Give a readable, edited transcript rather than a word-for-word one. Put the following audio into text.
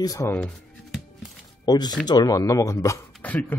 이상. 이제 진짜 얼마 안 남아간다. 그러니까.